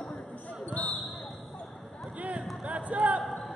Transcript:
Again, match up.